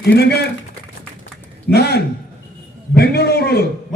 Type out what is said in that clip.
இணங்க நான் பெங்களூரு.